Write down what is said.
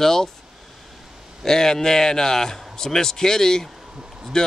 And then, so Miss Kitty is doing